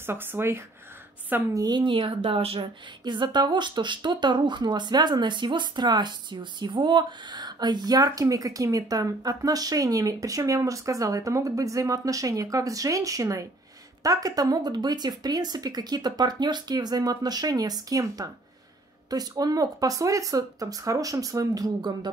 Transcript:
своих сомнениях даже, из-за того, что что-то рухнуло, связанное с его страстью, с его яркими какими-то отношениями. Причем, я вам уже сказала, это могут быть взаимоотношения как с женщиной, так это могут быть и, в принципе, какие-то партнерские взаимоотношения с кем-то. То есть он мог поссориться там с хорошим своим другом,